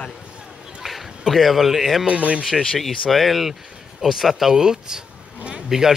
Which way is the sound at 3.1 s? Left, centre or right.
Centre.